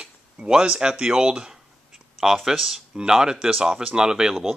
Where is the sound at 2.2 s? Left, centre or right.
Centre.